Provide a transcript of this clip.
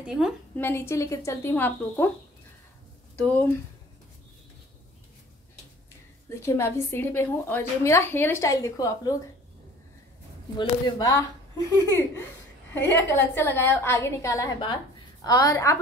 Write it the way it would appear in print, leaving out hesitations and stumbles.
हूँ, मैं नीचे लेकर चलती हूँ आप लोगों को। तो देखिए मैं अभी सीढ़ी पे हूँ और जो मेरा हेयर स्टाइल देखो आप लोग बोलोगे वाह ये अलग से लगाया, आगे निकाला है बाल। और आप।